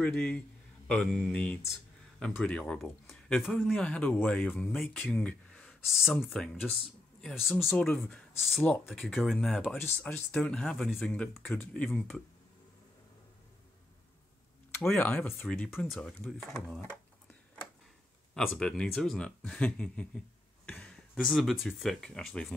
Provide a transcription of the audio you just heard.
Pretty unneat and pretty horrible. If only I had a way of making something, just, you know, some sort of slot that could go in there, but I just don't have anything that could even put... Oh yeah, I have a 3D printer. I completely forgot about that. That's a bit neater, isn't it? This is a bit too thick, actually, for